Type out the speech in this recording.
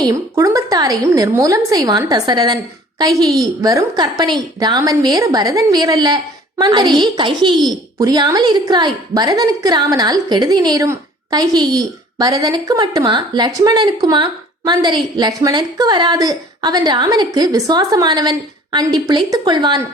குடும்பத்தாரையும் நிர்மூலம் செய்வான் தசரதன். கைகேயி, வெறும் கற்பனை. ராமன் வேறு பரதன் வேறல்ல. மந்தரியே கைகேயி, புரியாமல் இருக்கிறாய். பரதனுக்கு ராமனால் கெடுதி நேரும். கைகேயி, பரதனுக்கு மட்டுமா லட்சுமணனுக்குமா? மந்தரி, லட்சுமணனுக்கு வராது. அவன் ராமனுக்கு விசுவாசமானவன், அண்டி பிழைத்துக் கொள்வான்.